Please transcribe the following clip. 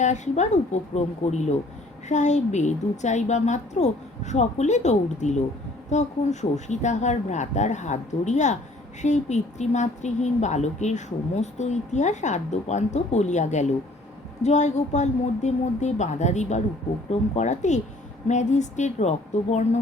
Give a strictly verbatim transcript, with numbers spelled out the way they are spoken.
আসিবার উপক্রম করিল। সাহেব বেদ উচাইবা মাত্র সকলে দৌড় দিল। তখন শশী তাহার ভ্রাতার হাত ধরিয়া সেই পিতৃমাতৃহীন বালকের সমস্ত ইতিহাস আদ্যোপান্ত বলিয়া গেল। জয়গোপাল মধ্যে মধ্যে বাধা দিবার উপক্রম করাতে ম্যাজিস্ট্রেট রক্তবর্ণ।